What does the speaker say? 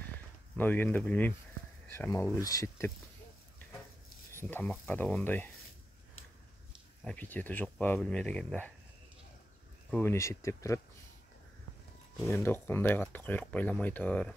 Мынау енді білмеймін, шамалы өзі шеттеп, сосын тамаққа да ондай аппетиті жоқ па, білмедік енді. Көбіне шеттеп тұрады. Бұл енді ондай қатты құйрық байламай тұр.